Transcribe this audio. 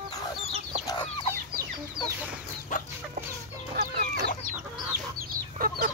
(no speech)